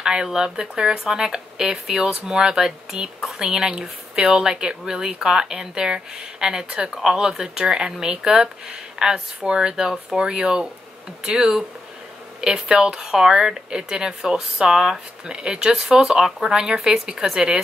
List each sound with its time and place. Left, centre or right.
0.0 s speech: centre